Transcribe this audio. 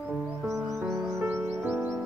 (no speech)